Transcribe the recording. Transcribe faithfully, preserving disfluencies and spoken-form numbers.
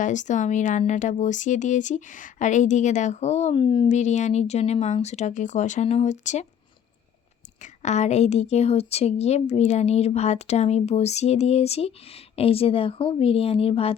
তো আমি রান্নাটা বসিয়ে দিয়েছি। আর এইদিকে দেখো বিরিয়ানির জন্যে মাংসটাকে কষানো হচ্ছে। আর এইদিকে হচ্ছে গিয়ে বিরিয়ানির ভাতটা আমি বসিয়ে দিয়েছি। এই যে দেখো বিরিয়ানির ভাত।